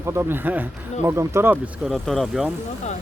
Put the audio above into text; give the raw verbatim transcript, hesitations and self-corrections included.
Podobnie mogą to robić, skoro to robią. No tak.